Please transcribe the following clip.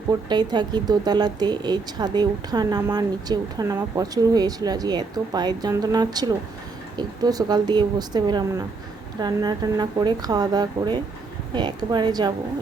উপরটাই থাকি দোতলাতে, এই ছাদে উঠা নামা নিচে উঠা নামা প্রচুর হয়েছিল। আজকে এত পায়ের যন্ত্রণা হচ্ছিলো, একটুও সকাল দিয়ে বসতে পেলাম না। রান্না টান্না করে খাওয়া দাওয়া করে একবারে যাব।